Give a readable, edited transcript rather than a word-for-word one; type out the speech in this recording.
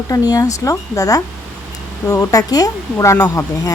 নিয়ে আসলো দাদা, তো ওটাকে মোড়ানো হবে। হ্যাঁ।